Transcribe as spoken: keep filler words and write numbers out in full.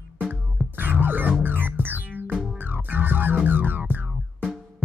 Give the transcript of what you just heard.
(no speech)